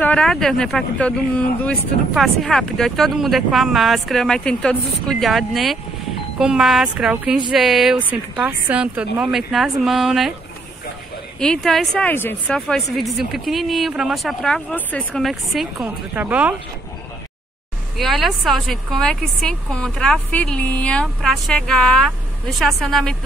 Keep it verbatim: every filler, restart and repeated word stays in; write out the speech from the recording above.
Orar a Deus, né? Para que todo mundo, isso tudo passe rápido. Aí todo mundo é com a máscara, mas tem todos os cuidados, né? Com máscara, álcool em gel, sempre passando, todo momento nas mãos, né? Então é isso aí, gente. Só foi esse videozinho pequenininho pra mostrar pra vocês como é que se encontra, tá bom? E olha só, gente, como é que se encontra a filinha pra chegar no estacionamento.